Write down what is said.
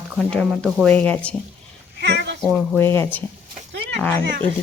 ঘন্টার মতো হয়ে গেছে, ও হয়ে গেছে। আর এদিকে।